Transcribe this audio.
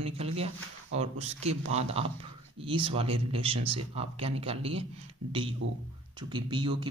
निकल गया। और उसके बाद आप इस वाले रिलेशन से आप क्या निकाल लिए, DO, चूँकि BO की।